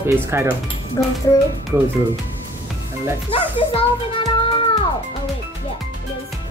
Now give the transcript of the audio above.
It's kind of go through. Go through. And let's Not dissolving at all. Oh wait, yeah, it is.